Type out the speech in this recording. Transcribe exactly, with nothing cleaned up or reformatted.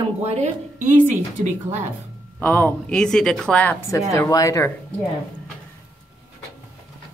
Wider, easy to be collapsed. Oh, easy to collapse if Yeah. they're wider. Yeah.